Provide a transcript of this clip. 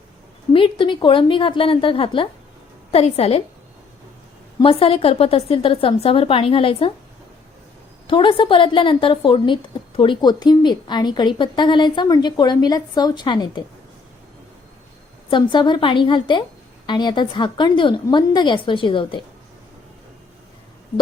मीठ तुम्ही कोळंबी घातल्यानंतर घातलं तरी चालेल. मसाले करपत असतील तर चमचाभर पाणी घालायचं. थोडंसं परतल्यानंतर फोडणीत थोडी कोथिंबीर आणि कढीपत्ता घालायचा, म्हणजे कोळंबीला चव छान येते. चमचाभर पाणी घालते आणि आता झाकण देऊन मंद गॅसवर शिजवते.